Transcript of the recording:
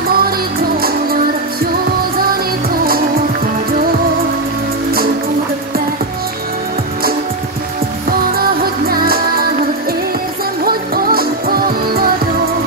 Borító nyarak józanító vagyok, Budapest. Van, ahogy nálad érzem, hogy otthon vagyok.